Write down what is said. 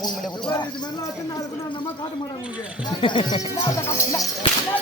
இது மாதிரிலாம் வச்சு நாலு பேர் நம்ம காட்ட மாட்டாங்க உங்களுக்கு.